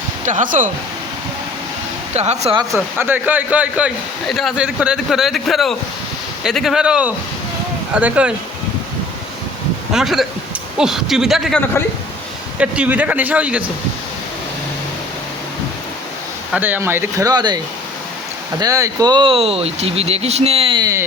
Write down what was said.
এটা হাসো, এটা হাসো হাসো। আদে কই কই কই, এটা হাসো, এদিক ফেরো, এদিক ফেরো, এদিক ফেরো, এদিকে ফেরো। আদে কই আমার সাথে। উফ, টিভি দেখে কেন খালি? এ টিভি দেখা নেশা হয়ে গেছে। আদে আম্মা, এদিক ফেরো। আদে আদে কই, টিভি দেখিস নে।